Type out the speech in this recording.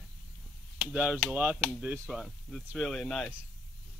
There's a lot in this one. That's really nice.